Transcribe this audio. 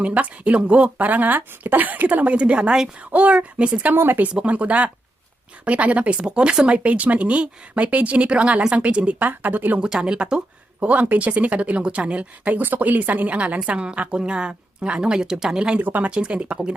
Box, Ilonggo, para nga kita lang maintindihan ay. Or message kamo, may Facebook man ko da. Pangitaan nyo ng Facebook ko, dason may page man ini. May page ini pero ang ngalan sang page hindi pa. Kadot Ilonggo Channel pa to. Oo, ang page siya sini Kadot Ilonggo Channel. Kay gusto ko ilisan ini ang ngalan sang akon nga ano nga YouTube channel ha, hindi ko pa ma-change kay hindi pa ko.